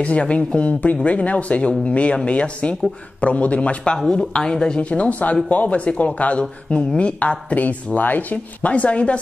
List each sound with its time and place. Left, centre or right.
0.0 s speech: left